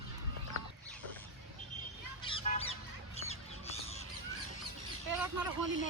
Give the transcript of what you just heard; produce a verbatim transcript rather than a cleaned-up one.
પેલા મારો હોની.